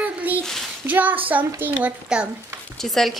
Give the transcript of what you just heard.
Probably draw something with them. Giselle.